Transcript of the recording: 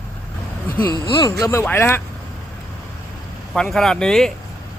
อื้อหือเริ่มไม่ไหวแล้วฮะ ควันขนาดนี้